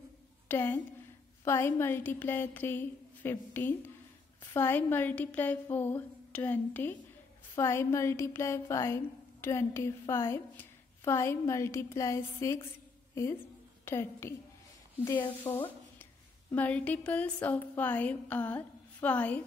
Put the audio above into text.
10, 5 multiply 3 15, 5 multiply 4 20, 5 multiply 5 25, 5 multiply 6 is 30. Therefore, multiples of 5 are 5,